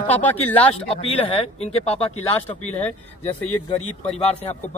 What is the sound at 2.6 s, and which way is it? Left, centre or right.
Speech, centre.